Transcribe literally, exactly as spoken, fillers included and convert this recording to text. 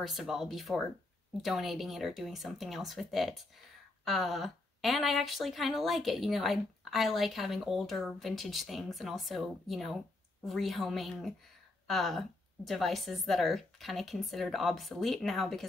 First of all, before donating it or doing something else with it. Uh, and I actually kind of like it. You know, I, I like having older vintage things and also, you know, rehoming uh, devices that are kind of considered obsolete now because